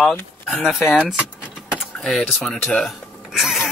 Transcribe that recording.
And the fans. Hey, I just wanted to.